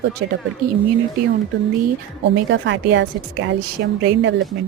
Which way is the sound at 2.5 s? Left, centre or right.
Right.